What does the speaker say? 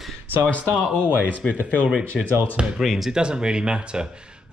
So I start always with the Phil Richards Ultimate Greens. It doesn't really matter.